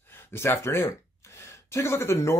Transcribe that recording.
This afternoon, take a look at the north.